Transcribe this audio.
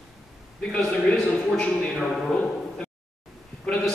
Because there is, unfortunately, in our world, but at the